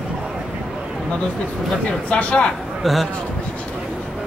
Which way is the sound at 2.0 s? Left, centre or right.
Left.